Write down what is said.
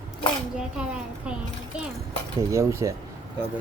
જેમ જેઠાલાલ ખાય એમ તેમ. ઠીક, એવું છે. તો.